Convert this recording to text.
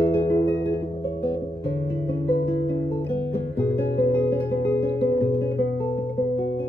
(no speech)